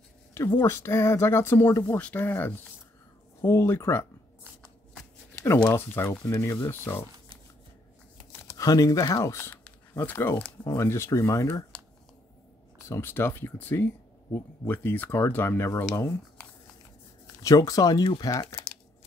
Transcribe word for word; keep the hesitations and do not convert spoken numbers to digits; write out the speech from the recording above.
Divorced Dads. I got some more Divorced Dads. Holy crap. It's been a while since I opened any of this, so. Hunting the house. Let's go. Oh, and just a reminder, some stuff you can see with these cards, I'm never alone. Joke's on you, pack.